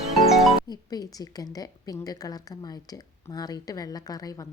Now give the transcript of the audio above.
ഇപ്പോൾ ഈ ചിക്കന്റെ പിങ്ക് കളറൊക്കെ മാറിയിട്ട് വെള്ള കളറായി.